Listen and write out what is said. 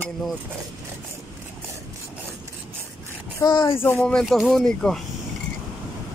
Minuto. Ay, son momentos únicos.